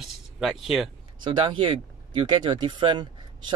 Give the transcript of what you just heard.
Right here. So down here you get your different.